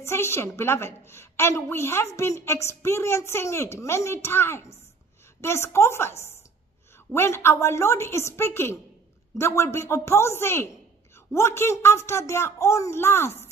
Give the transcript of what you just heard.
Beloved. And we have been experiencing it many times. The scoffers, when our Lord is speaking, they will be opposing, walking after their own lusts.